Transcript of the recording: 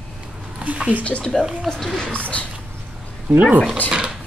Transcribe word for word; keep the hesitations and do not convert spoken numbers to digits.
He's just about lost interest. No. Perfect.